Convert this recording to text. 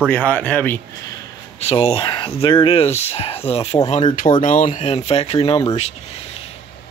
Pretty hot and heavy. So there it is, the 400 tore down and factory numbers.